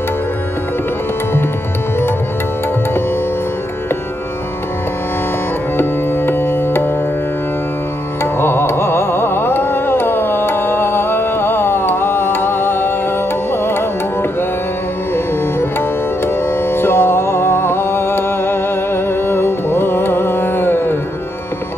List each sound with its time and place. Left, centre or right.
5.8 s music: left
8.2 s carnatic music: left
13.5 s music: left
16.3 s music: left